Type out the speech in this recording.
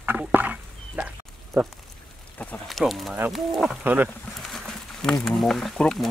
ដាក់ តោះ តោះ តោះ កុំមកអូនេះ មកគ្រប់។